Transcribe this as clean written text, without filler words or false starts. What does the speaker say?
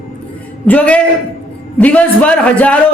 જોકે દિવસભર હજારો.